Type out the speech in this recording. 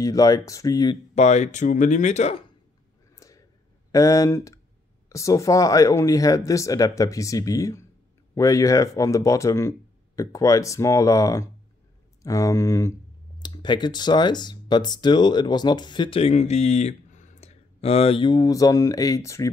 like 3 by 2 millimeter. And so far I only had this adapter PCB, where you have on the bottom a quite smaller package size, but still it was not fitting the Yoozon A3